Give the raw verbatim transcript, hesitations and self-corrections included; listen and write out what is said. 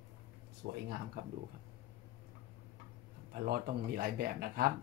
สวยงามครับดูครับ พระรอดต้องมีหลายแบบนะครับ